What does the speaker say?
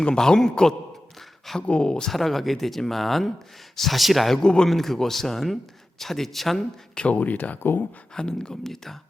마음껏 하고 살아가게 되지만 사실 알고 보면 그것은 차디찬 겨울이라고 하는 겁니다.